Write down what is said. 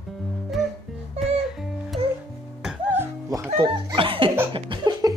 Wah, kok.